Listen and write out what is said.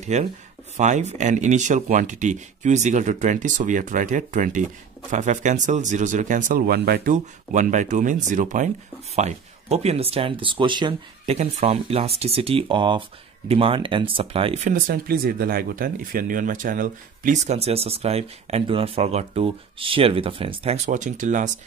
Here 5, and initial quantity Q is equal to 20, so we have to write here 20. 5 5 cancel, 0 0 cancel, 1 by 2, 1 by 2 means 0.5. Hope you understand this question taken from elasticity of demand and supply. If you understand, please hit the like button. If you are new on my channel, please consider subscribe and do not forget to share with your friends. Thanks for watching till last.